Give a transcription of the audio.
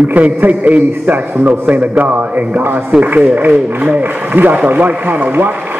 You can't take 80 stacks from no saint of God and God sit there, amen. You got the right kind of watch.